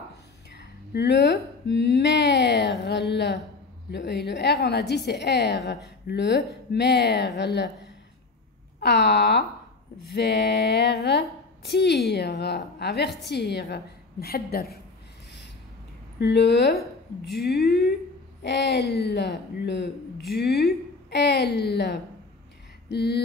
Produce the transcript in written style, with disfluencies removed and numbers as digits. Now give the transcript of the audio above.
Le merle. Le E et le R, on a dit c'est R. Le merle. Avertir. Avertir. نحذر. Le duel. Le duel.